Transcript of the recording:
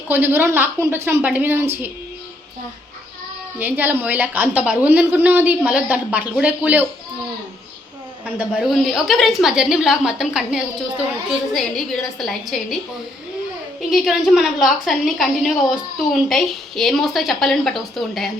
కొంచెం దూరం లాక్కుంటూ వచ్చినాం బండి మీద నుంచి. ఏం చేయాలో మోయలేక అంత బరువు ఉంది అనుకున్నాం అది. మళ్ళీ దాంట్లో బట్టలు కూడా ఎక్కువ లేవు, అంత బరువు ఉంది. ఓకే ఫ్రెండ్స్, మా జర్నీ బ్లాగ్ మొత్తం కంటిన్యూ చూసేసేయండి. వీడియో వస్తే లైక్ చేయండి. ఇంక ఇక్కడ నుంచి మన బ్లాగ్స్ అన్నీ కంటిన్యూగా వస్తూ ఉంటాయి. ఏం వస్తాయో చెప్పలేను, బట్ వస్తూ ఉంటాయి.